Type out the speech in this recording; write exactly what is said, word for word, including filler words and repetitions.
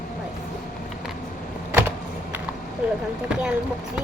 পাইছি। চলো, এখান থেকে আনবক্সিং।